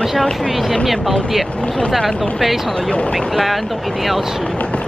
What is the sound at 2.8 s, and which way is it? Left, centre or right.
Speech, left.